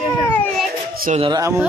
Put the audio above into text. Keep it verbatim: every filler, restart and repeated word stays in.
So nara mo.